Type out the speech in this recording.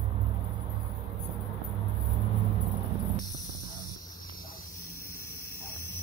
(no speech)